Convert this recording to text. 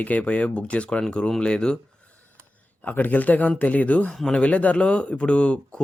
అయిపోయాయి, బుక్ చేసుకోవడానికి రూమ్ లేదు. అక్కడికి వెళ్తే కానీ తెలియదు. మనం వెళ్ళే దారిలో ఇప్పుడు.